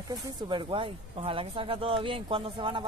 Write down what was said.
Es que sí, súper guay. Ojalá que salga todo bien. ¿Cuándo se van a